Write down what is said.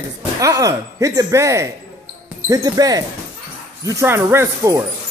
Uh-uh. Hit the bag. Hit the bag. You trying to rest for it.